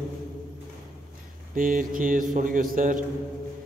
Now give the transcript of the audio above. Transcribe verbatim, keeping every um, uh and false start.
Bir, iki, solu göster.